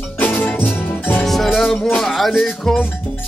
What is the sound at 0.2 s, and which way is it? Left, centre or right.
Music, left.